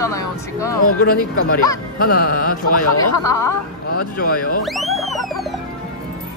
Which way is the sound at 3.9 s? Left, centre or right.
Left.